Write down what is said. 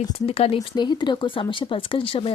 కానీ స్నేహితులకు సమస్య పరిష్కరించడం.